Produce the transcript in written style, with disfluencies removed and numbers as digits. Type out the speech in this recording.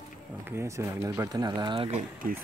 Okay, so నాకు నిలబెడతాను, అలాగే తీసి.